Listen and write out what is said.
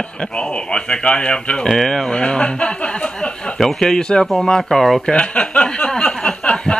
That's the problem. I think I am too. Yeah, well, don't kill yourself on my car, okay?